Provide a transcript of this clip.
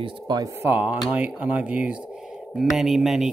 By far, and I've used many, many